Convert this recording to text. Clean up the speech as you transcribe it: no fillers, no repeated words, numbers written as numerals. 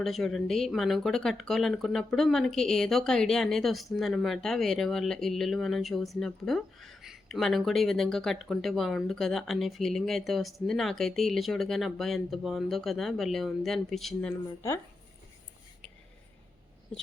కూడా చూడండి, మనం కూడా కట్టుకోవాలనుకున్నప్పుడు మనకి ఏదో ఒక ఐడియా అనేది వస్తుందన్నమాట. వేరే వాళ్ళ ఇల్లులు మనం చూసినప్పుడు మనం కూడా ఈ విధంగా కట్టుకుంటే బాగుండు కదా అనే ఫీలింగ్ అయితే వస్తుంది. నాకైతే ఇల్లు చూడగానే అబ్బాయి ఎంత బాగుందో కదా, భలే ఉంది అనిపించింది అనమాట.